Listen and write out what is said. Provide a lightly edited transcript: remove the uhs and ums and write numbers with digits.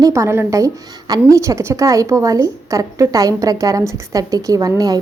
పనులు ఉంటాయి, అన్నీ చకచకా అయిపోవాలి. కరెక్ట్ టైం ప్రకారం 6:30కి ఇవన్నీ.